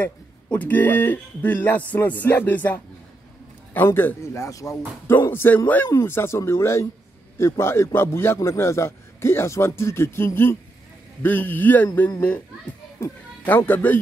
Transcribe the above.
Ɔ ti kɛ be la sran sia be sa. A wun kɛ? Donc sɛ e wan e wun sa sɔ'm be wlɛ'n, e kwla bu i akunndan kɛ sa kɛ yasua'n ti like cinnjin, be yia ngbɛnngbɛn. A wun kɛ be